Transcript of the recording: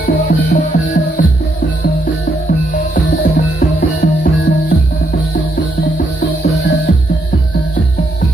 (no speech)